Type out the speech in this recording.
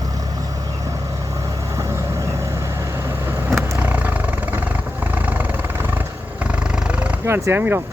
ย้อนเสียงพี่น้อง